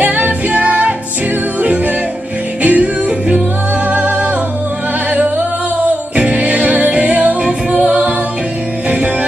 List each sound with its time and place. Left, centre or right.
0.0 s music: right
3.1 s music: right
3.8 s music: right
6.1 s music: right